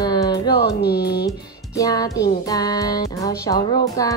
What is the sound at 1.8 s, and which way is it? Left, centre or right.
Music, centre.